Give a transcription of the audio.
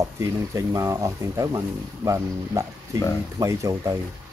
ជីនឹងចេញមកអស់ចឹងទៅបានដាក់ជីថ្មីចូលទៅ។